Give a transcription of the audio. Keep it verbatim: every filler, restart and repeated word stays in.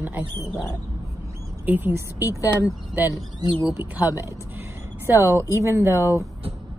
I feel that if you speak them, then you will become it. So even though